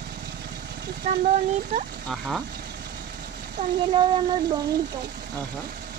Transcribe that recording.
¿Es tan bonito? Ajá. También lo vemos bonito. Ajá.